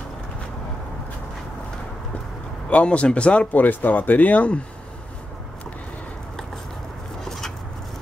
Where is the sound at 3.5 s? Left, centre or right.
Left.